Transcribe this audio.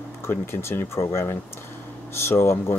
Couldn't continue programming. So I'm going